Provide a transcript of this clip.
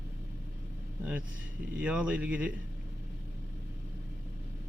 Evet, yağla ilgili.